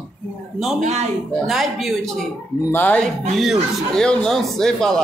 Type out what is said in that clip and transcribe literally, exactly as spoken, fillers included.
Nome? É. Nai Beauty. Nai Beauty. Eu não sei falar.